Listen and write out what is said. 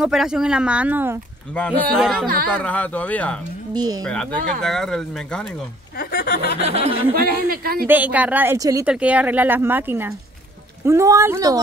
Operación en la mano. Va, no está rajada todavía. Bien. Espérate que te agarre el mecánico. ¿Cuál es el mecánico? De agarrar el chelito, el que arregla las máquinas. Uno alto.